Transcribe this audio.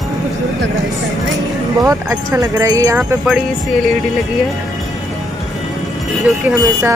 खूबसूरत लग रहा है इस टाइम, नहीं? बहुत अच्छा लग रहा है। ये यहाँ पे बड़ी सी एलईडी लगी है जो कि हमेशा।